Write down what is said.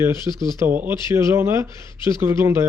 Wszystko zostało odświeżone, wszystko wygląda.